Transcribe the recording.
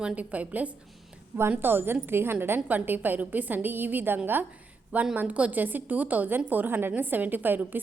25 plus 1325 rupees అండి. ఈ విధంగా వన్ మంత్కి వచ్చేసి 2475 రూపీస్.